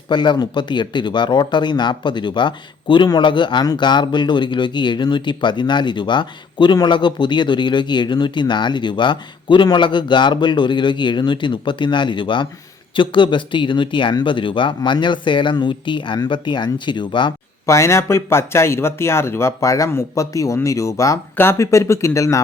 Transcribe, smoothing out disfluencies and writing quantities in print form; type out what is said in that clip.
Expeller 38 രൂപ, rotary 40 രൂപ, കുരുമുളക് അൺഗാർബിൾഡ് ഒരു കിലോയ്ക്ക് 714 രൂപ, കുരുമുളക് പുതിയത് ഒരു കിലോയ്ക്ക് 704 രൂപ, കുരുമുളക് ഗാർബിൾഡ് ഒരു കിലോയ്ക്ക് 734 രൂപ, ചുക്ക് ബെസ്റ്റ് 250 രൂപ, മഞ്ഞൾ സേലം 155 രൂപ, പൈനാപ്പിൾ പച്ച 26 രൂപ, പഴം 31 രൂപ, കാപ്പിപ്പരിപ്പ് കിൻഡൽ.